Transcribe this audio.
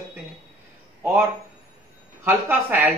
सकते हैं। और हल्का सा।